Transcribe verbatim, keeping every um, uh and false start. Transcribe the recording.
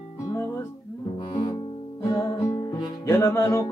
Y a la mano.